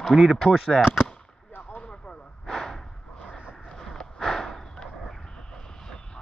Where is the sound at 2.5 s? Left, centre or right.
Centre.